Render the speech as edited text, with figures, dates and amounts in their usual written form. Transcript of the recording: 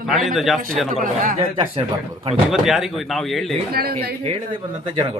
ನಾಳೆಯಿಂದ ಜಾಸ್ತಿ ಜನ ಬರ್ಬೋದು. ಜಾಸ್ತಿ ಜನ ಬರ್ಬೋದು. ಹೌದು, ಇವತ್ತು ಯಾರಿಗೂ ನಾವು ಹೇಳಲಿಲ್ಲ. ಹೇಳದೆ ಬಂದಂತ ಜನಗಳು.